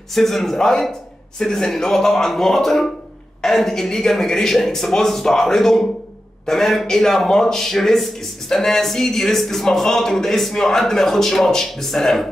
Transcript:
Citizens right، citizen اللي هو طبعا مواطن، and illegal migration exposes تعرضه، تمام، إلى much risks. استنى يا سيدي، risks مخاطر، وده اسم يعد ما ياخدش much. بالسلامة.